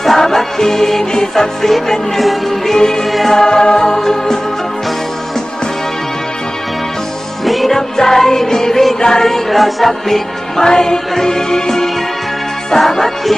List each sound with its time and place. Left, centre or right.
0.0 s music: centre
2.7 s music: left
3.1 s music: centre
3.3 s music: left
7.4 s music: centre
7.8 s music: centre
9.5 s music: centre
10.6 s music: centre
12.8 s music: centre